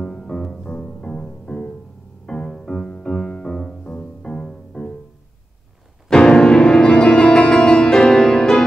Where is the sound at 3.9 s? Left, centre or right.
Left.